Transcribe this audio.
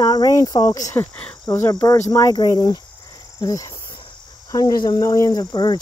Not rain, folks. Those are birds migrating. There's hundreds of millions of birds.